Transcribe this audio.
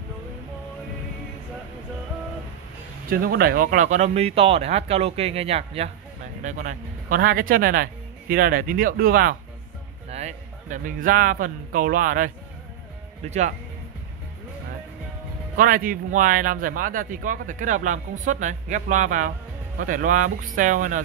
Truyền thông có đẩy hoặc là con âm ly to để hát karaoke nghe nhạc nhá. Này, đây con này. Còn hai cái chân này này thì là để tín hiệu đưa vào. Đấy, để mình ra phần cầu loa ở đây. Được chưa? Đấy. Con này thì ngoài làm giải mã ra thì có thể kết hợp làm công suất này, ghép loa vào, có thể loa bookshelf hay là.